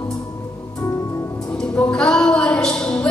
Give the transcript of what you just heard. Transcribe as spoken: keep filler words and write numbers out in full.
Gdy pokała resztką.